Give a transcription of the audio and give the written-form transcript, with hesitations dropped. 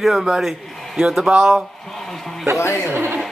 You doing, buddy? You want the ball? Bam.